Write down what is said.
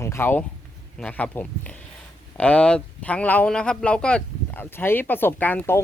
ของเขา นะครับผม ทางเรานะครับเราก็ ใช้ประสบการณ์ตรง